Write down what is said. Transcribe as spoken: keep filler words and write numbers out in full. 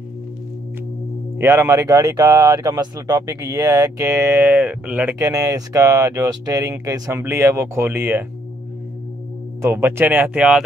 यार हमारी गाड़ी का आज का मसला टॉपिक ये है कि लड़के ने इसका जो स्टेयरिंग की असम्बली है वो खोली है, तो बच्चे ने एहतियात।